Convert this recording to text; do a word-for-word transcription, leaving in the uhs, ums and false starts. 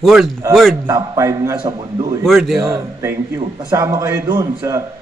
World, world. Ah, Top five nga sa mundo eh. Kaya, World, eh, oh. Thank you. Kasama kayo dun sa.